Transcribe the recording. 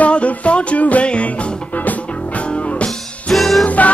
For the phone to ring.